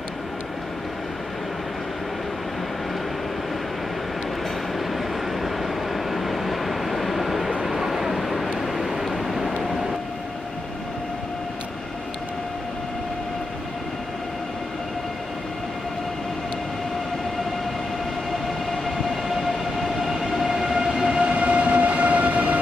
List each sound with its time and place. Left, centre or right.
4.7 s train: centre
7.6 s vehicle: centre
18.7 s train: centre
21.3 s train: right